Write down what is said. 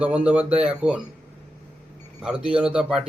বন্দ্যোপাধ্যায় এখন ভারতীয় জনতা পার্টি।